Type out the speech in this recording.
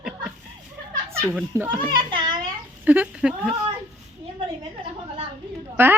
ศูนย์เนาะ ไม่หนาไหมโอ้ยนี่บริเวณเป็นของกระลาที่อยู่ดอก ป้า